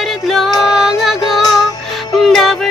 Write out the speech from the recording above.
Long ago. Never.